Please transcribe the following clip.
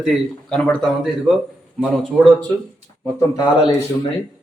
కనబడతా ఉంది. ఇదిగో మనం చూడొచ్చు, మొత్తం తాళాలు వేసి ఉన్నాయి.